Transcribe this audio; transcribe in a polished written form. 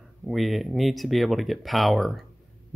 We need to be able to get power.